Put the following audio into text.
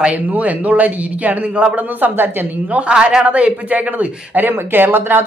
പറയുന്നു എന്നുള്ള രീതിക്കാണ് നിങ്ങൾ അവിടെ നിന്ന് സംസാരിച്ചത്. നിങ്ങൾ ആരാണത് ഏൽപ്പിച്ചേക്കണത്? കാര്യം കേരളത്തിനകത്ത്.